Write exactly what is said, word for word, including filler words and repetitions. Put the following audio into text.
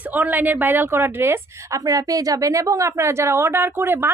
অনলাইনের ভাইরাল করা ড্রেস আপনারা পেয়ে যাবেন এবং আপনারা যারা অর্ডার করে।